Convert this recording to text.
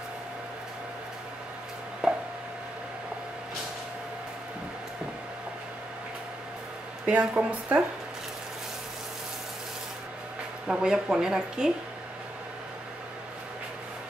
Vean cómo está. La voy a poner aquí.